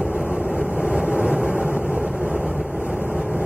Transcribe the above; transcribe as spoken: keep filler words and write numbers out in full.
(no speech)